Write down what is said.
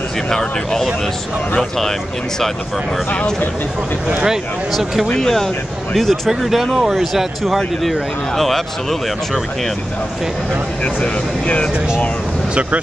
Is the power to do all of this real time inside the firmware of the instrument. Great. So can we do the trigger demo, or is that too hard to do right now? Oh, absolutely. I'm sure we can. Okay. So Chris,